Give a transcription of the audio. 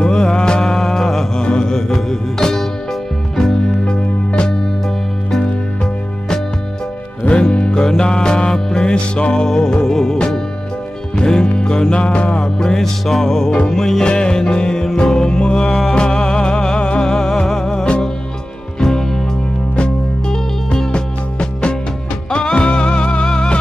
Nkana priso, muyeni lo.